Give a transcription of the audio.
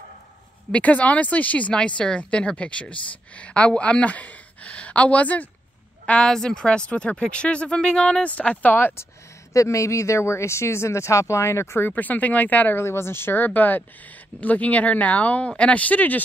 Because honestly, she's nicer than her pictures. I wasn't as impressed with her pictures, if I'm being honest. I thought that maybe there were issues in the top line or croup or something like that. I really wasn't sure, but looking at her now, and I should have just